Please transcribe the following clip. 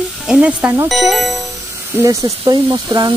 En esta noche les estoy mostrando.